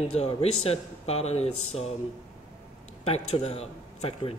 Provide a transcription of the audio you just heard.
The reset button is back to the factory.